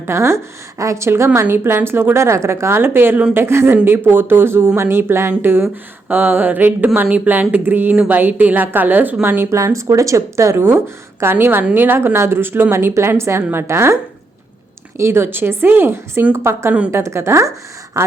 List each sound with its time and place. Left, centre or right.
0.0 s a woman's voice: right